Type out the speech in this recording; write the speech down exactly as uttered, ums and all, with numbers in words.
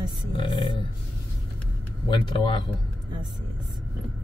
Así es. Eh, buen trabajo. Así es.